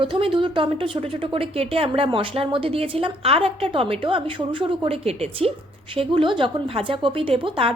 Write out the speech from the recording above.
প্রথমে দুটো টমেটো ছোট ছোট করে কেটে আমরা মশলার মধ্যে দিয়েছিলাম, আর একটা টমেটো আমি সরু সরু করে কেটেছি, সেগুলো যখন ভাজা কপি দেবো তার।